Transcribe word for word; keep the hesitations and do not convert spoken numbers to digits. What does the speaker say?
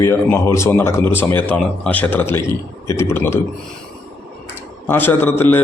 മഹോത്സവം നടക്കുന്നൊരു സമയത്താണ് ആ ക്ഷേത്രത്തിലേക്ക് എത്തിപ്പെടുന്നത്. ആ ക്ഷേത്രത്തിലെ.